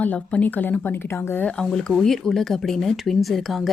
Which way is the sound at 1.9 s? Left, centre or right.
Centre.